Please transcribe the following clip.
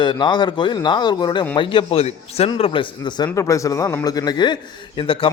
நாகர்கோயிலுடைய மையப்பகுதி, central place. இந்த central பிளேஸில் தான் நம்மளுக்கு இன்றைக்கி இந்த.